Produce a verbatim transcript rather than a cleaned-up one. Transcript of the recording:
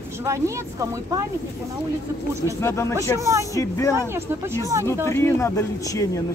Жванецкому и памятнику на улице Пушкинской. То есть надо начать с Почему они- себя, Конечно, почему они должны изнутри надо лечение.